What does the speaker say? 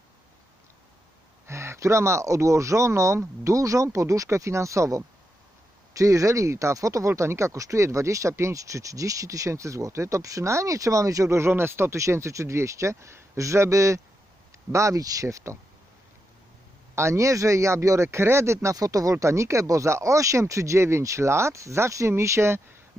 która ma odłożoną dużą poduszkę finansową. Czyli jeżeli ta fotowoltaika kosztuje 25 czy 30 tysięcy złotych, to przynajmniej trzeba mieć odłożone 100 tysięcy czy 200, żeby bawić się w to. A nie, że ja biorę kredyt na fotowoltaikę, bo za 8 czy 9 lat zacznie mi się